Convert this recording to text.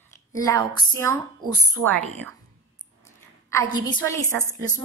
la opción Usuario. Allí visualizas los